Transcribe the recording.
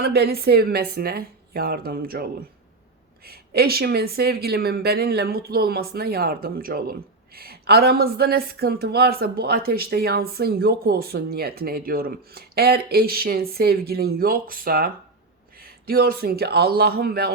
Beni sevmesine yardımcı olun. Eşimin, sevgilimin benimle mutlu olmasına yardımcı olun. Aramızda ne sıkıntı varsa bu ateşte yansın, yok olsun niyetine ediyorum. Eğer eşin, sevgilin yoksa diyorsun ki Allah'ım ve